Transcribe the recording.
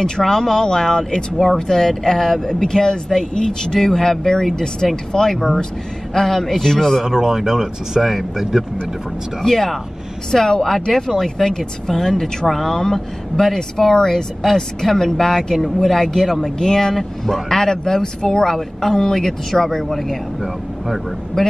And try them all out. It's worth it because they each do have very distinct flavors. Even though the underlying donut's the same, they dip them in different stuff. Yeah. So I definitely think it's fun to try them. But as far as us coming back and would I get them again, right, out of those four, I would only get the strawberry one again. Yeah, I agree. But